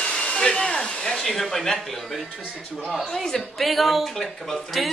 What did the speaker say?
Oh, yeah. It actually hurt my neck a little bit. It twisted too hard. Well, he's a big old click about three.